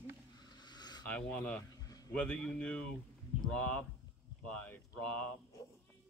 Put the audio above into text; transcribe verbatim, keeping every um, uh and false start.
I want to, whether you knew Rob by Rob.